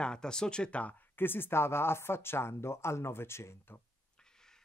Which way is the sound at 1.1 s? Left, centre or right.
Left.